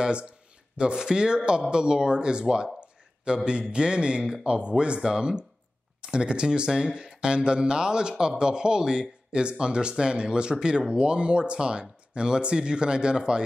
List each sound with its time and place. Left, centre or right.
0.0 s speech: right